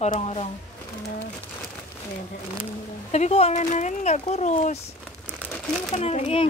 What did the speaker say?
Orang-orang. Tapi kok Alena ini nggak kurus. Ini bukan yang